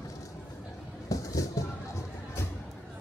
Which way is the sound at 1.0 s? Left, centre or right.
Left.